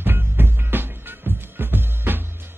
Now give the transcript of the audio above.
(no speech)